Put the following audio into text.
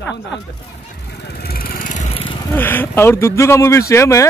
और दुद्दू का मुंह भी सेम है।